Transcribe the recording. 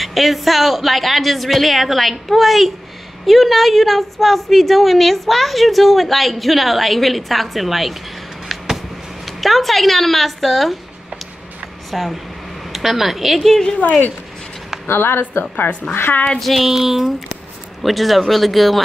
And so, like, I just really had to, like, boy, you know you don't supposed to be doing this. Why is you doing, like, you know, like, really talk to him, like, don't take none of my stuff. So, I'm like, it gives you, like, a lot of stuff. Personal hygiene, which is a really good one.